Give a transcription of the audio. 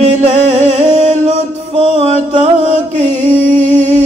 मिले लुत्फ़ अता की।